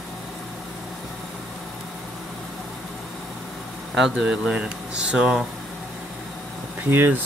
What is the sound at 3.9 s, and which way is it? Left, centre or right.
Speech, centre.